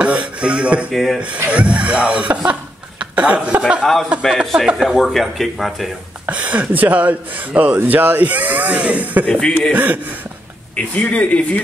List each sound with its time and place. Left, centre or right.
0.0 s a sound: centre
0.9 s speech: centre
1.2 s a woman's voice: centre
3.8 s speech: centre
6.2 s speech: right
9.3 s speech: centre
9.7 s speech: right
10.8 s speech: centre